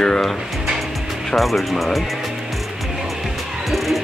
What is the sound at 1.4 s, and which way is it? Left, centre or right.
Speech, centre.